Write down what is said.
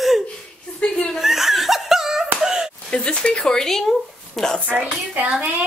Is this recording? No, it's not. Are you filming?